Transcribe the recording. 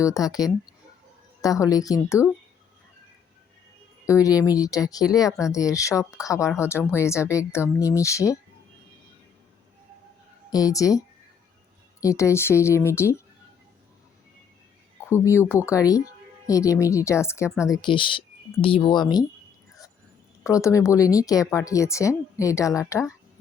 থাকেন তাহলে কিন্তু ওই রেমেডিটা খেলে আপনাদের সব খাবার হজম হয়ে যাবে একদম নিমিষে। এই যে এটাই সেই রেমেডি, খুবই উপকারী। এই রেমেডিটা আজকে আপনাদেরকে দিব আমি। প্রথমে বলে নিই কে পাঠিয়েছেন এই ডালাটা।